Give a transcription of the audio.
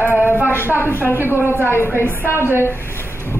Warsztaty wszelkiego rodzaju, case study.